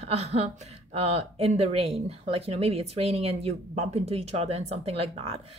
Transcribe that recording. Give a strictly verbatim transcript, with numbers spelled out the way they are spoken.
uh, uh, in the rain. Like, you know, maybe it's raining and you bump into each other and something like that.